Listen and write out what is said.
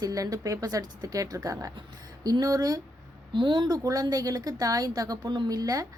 இல்லைன்னு பேப்பர்ஸ் அடிச்சது கேட்டிருக்காங்க. இன்னொரு 3 குழந்தைகளுக்கு தாயும் தகப்பனும் இல்லை.